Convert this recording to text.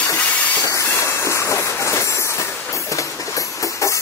(no speech)